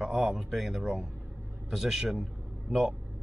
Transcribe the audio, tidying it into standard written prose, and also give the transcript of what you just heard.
Arms being in the wrong position, not